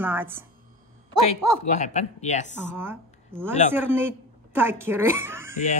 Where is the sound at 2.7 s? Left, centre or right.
Centre.